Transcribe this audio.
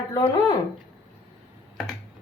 దాంట్లోనూ.